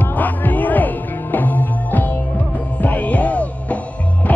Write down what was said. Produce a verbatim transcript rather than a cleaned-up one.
Kiri. Saya.